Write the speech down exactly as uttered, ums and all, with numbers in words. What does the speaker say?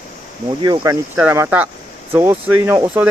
盛岡に来たらまた増水の恐れ。